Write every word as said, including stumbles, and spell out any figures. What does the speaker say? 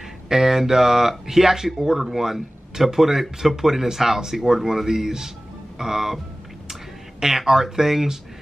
And uh, he actually ordered one to put it to put in his house. He ordered one of these uh, ant art things.